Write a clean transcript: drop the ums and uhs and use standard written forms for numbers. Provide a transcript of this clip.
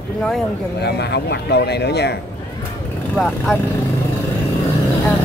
Tôi nói không chừng là mà không mặc đồ này nữa nha. Và anh.